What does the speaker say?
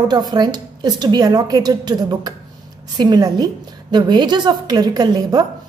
Out of rent is to be allocated to the book. Similarly, the wages of clerical labor